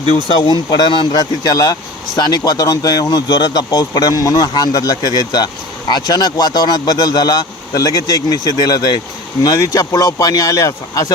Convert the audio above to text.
दिवसा ऊन पडन आणि रात्रीच्याला स्थानिक वातावरण तयार होऊन जोराचा पाऊस पडन, म्हणून हा अंदाज लक्षात घ्यायचा. अचानक वातावरणात बदल झाला तर लगेच एक मेसेज दिला जाईल. नदीच्या पुलावर पाणी आल्यास असं.